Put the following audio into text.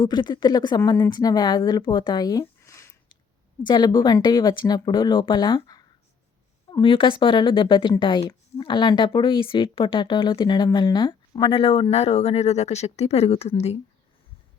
ఊపిరితిత్తులకు సంబంధించిన వ్యాధులు పోతాయి. జలుబు వంటివి వచ్చినప్పుడు లోపల మ్యూకస్ పొరలు దెబ్బతింటాయి. అలాంటప్పుడు ఈ స్వీట్ పొటాటోలు తినడం వలన మనలో ఉన్న రోగనిరోధక శక్తి పెరుగుతుంది.